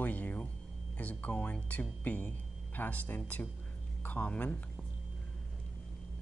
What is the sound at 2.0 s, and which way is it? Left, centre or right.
Speech, left.